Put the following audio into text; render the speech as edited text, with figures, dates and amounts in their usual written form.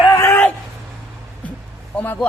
ও মা গো।